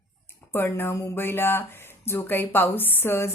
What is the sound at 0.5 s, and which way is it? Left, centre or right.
Speech, left.